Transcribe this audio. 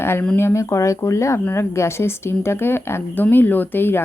অ্যালুমিনিয়ামের কড়াই করলে আপনারা গ্যাসের স্টিমটাকে একদমই লোতেই।